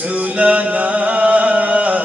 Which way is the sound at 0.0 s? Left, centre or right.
Right.